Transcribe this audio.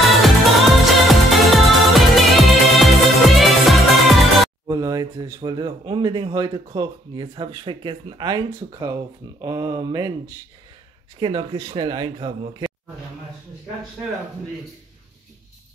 Oh Leute, ich wollte doch unbedingt heute kochen. Jetzt habe ich vergessen einzukaufen. Oh Mensch. Ich gehe noch schnell einkaufen, okay? Dann mache ich mich ganz schnell auf den Weg.